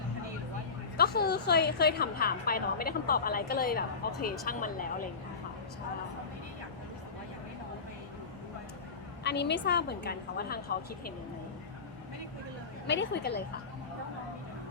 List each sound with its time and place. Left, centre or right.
0.9 s a woman's voice: centre
9.2 s a woman's voice: centre
12.9 s a woman's voice: centre